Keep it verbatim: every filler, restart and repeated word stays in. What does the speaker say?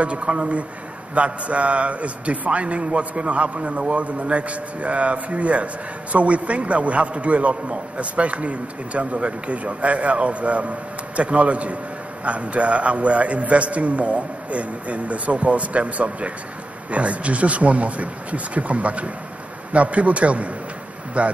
Economy that uh, is defining what's going to happen in the world in the next uh, few years. So we think that we have to do a lot more, especially in, in terms of education, uh, of um, technology, and, uh, and we're investing more in, in the so-called STEM subjects. Yes. All right, just, just one more thing. Keep, keep coming back to it. Now, people tell me that